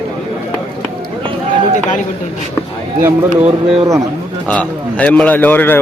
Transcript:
ഇത് നമ്മുടെ ലോറി ഡ്രൈവറാണ്. ആ, അത് നമ്മളെ ലോറി.